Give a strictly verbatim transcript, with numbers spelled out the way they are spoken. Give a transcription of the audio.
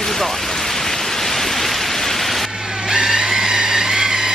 This is awesome.